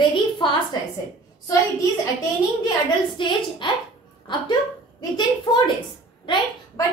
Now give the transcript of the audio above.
Very fast, I said. So it is attaining the adult stage at up to within 4 days, right? But